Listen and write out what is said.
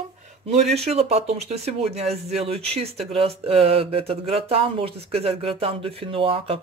Но решила потом, что сегодня я сделаю чисто этот гратан, можно сказать, гратан дофинуа, как